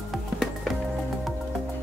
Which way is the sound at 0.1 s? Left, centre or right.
Centre.